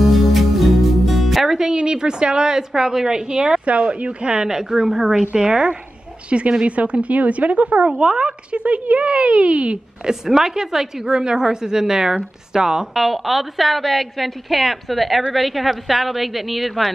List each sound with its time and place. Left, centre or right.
0.0 s music: centre
1.4 s music: centre
1.8 s a woman's voice: right
3.6 s a woman's voice: right; by 5.1 s centre
5.1 s a woman's voice: right
6.6 s a woman's voice: right
10.0 s a woman's voice: centre
12.9 s a woman's voice: centre